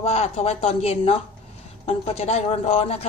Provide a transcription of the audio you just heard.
ว่าถ้าไว้ตอนเย็นเนาะ มันก็จะได้ร้อนๆนะคะ